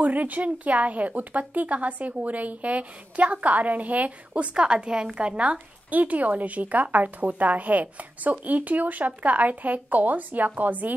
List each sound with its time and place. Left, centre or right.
0.0 s a woman's voice: right
4.3 s a woman's voice: centre